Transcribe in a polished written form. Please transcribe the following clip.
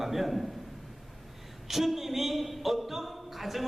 하면 주님이 어떤 가정을